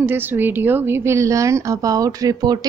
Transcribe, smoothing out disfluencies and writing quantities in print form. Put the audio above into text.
In this video, we will learn about reporting.